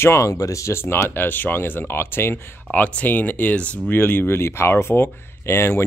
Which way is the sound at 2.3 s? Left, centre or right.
Left.